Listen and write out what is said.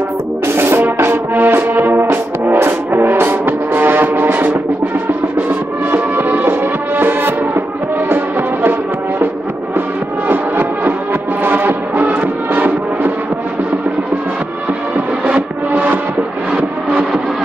(no speech)